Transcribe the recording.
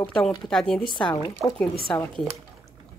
Vou botar uma pitadinha de sal, um pouquinho de sal aqui.